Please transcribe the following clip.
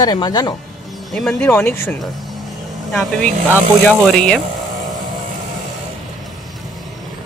है माँ जानो, ये मंदिर অনেক সুন্দর। यहाँ पे भी पूजा हो रही है।